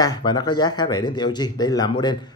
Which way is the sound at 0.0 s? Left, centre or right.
Centre.